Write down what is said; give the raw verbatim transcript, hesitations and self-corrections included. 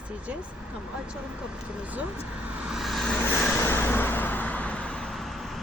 İsteyeceğiz. Tamam. Açalım kaputumuzu.